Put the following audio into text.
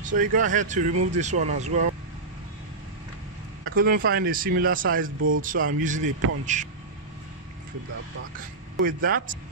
So you go ahead to remove this one as well. I couldn't find a similar sized bolt, so I'm using a punch. Put that back. With that,